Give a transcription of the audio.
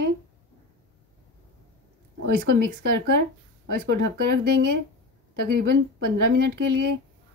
और इसको मिक्स कर कर और इसको ढक कर रख देंगे तकरीबन 15 मिनट के लिए।